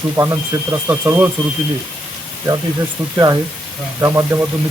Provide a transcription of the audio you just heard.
शिवपानंद शेतरस्ता चळवळ सुरू केली, ते अतिशय स्तुत्य आहे. त्या माध्यमातून.